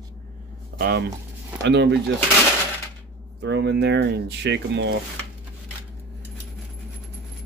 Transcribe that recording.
I normally just throw them in there and shake them off.